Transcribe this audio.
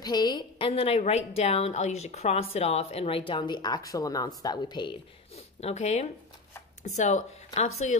Pay, and then I write down, I'll usually cross it off and write down the actual amounts that we paid. Okay, so absolutely.